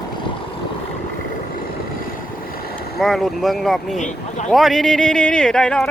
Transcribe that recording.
มาลุ้นเบิ่งรอบนี้ โอ้ นี่ นี่ ได้แล้ว